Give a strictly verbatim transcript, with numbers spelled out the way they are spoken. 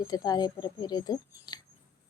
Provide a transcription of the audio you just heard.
ಇತ್ತೆ ತಾರೆ ಪೂರ ಪೆರೆದ್.